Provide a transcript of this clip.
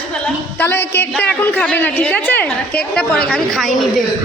তাহলে কেকটা এখন খাবে না, ঠিক আছে? কেকটা পরে, আমি খাইনি দে।